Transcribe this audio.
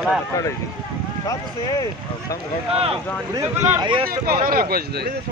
شاته سه.